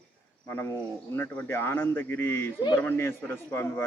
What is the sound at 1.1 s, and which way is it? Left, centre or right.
A man's voice, left.